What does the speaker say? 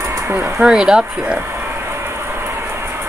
I'm gonna hurry it up here.